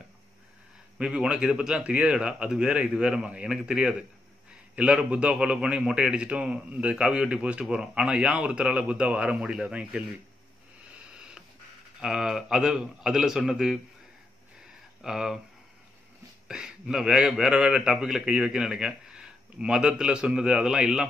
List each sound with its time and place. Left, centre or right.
0.9 s a man's voice: centre
11.1 s a sound: centre
12.0 s a man's voice: centre
15.0 s speech: centre
16.4 s a man's voice: centre